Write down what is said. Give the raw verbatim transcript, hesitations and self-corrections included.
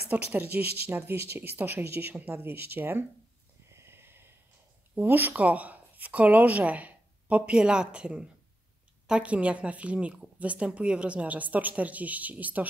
sto czterdzieści na dwieście i sto sześćdziesiąt na dwieście. Łóżko w kolorze popielatym, takim jak na filmiku, występuje w rozmiarze sto czterdzieści i sto